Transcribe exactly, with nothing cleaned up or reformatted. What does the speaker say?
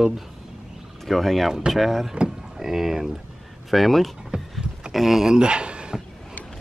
To go hang out with Chad and family, and.